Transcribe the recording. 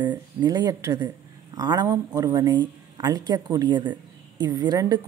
நிலையற்றது. ஆணவம் ஒருவனை அழிக்கக்கூடியது. இவ்விரண்டு.